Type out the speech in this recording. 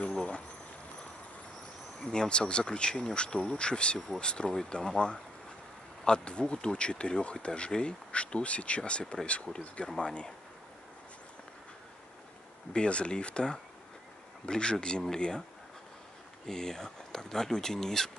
Привело немцев к заключению, что лучше всего строить дома от 2 до 4 этажей, что сейчас и происходит в Германии. Без лифта, ближе к земле, и тогда люди не